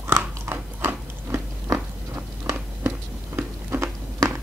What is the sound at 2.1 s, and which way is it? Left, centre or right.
Biting, right.